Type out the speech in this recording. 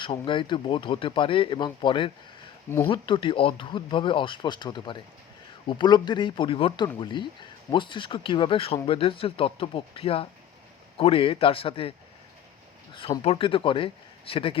সংজ্ঞায়িত বোধ হতে পারে এবং পরের মুহূর্তটি অদ্ভুতভাবে অস্পষ্ট হতে পারে। উপলব্ধির এই পরিবর্তনগুলি মস্তিষ্ক কীভাবে সংবেদনশীল তথ্য প্রক্রিয়া করে তার সাথে সম্পর্কিত করে সেটাকে।